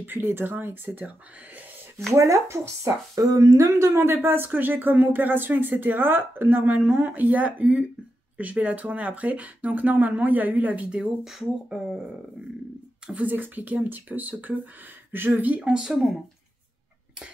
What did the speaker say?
Plus les drains, etc. Voilà pour ça. Ne me demandez pas ce que j'ai comme opération, etc. Normalement, il y a eu... Je vais la tourner après. Donc normalement, il y a eu la vidéo pour vous expliquer un petit peu ce que je vis en ce moment.